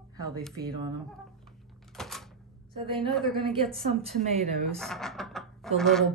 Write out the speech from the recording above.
how they feed on them. So they know they're going to get some tomatoes, the little